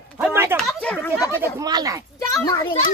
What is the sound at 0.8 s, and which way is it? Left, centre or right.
Speech, centre.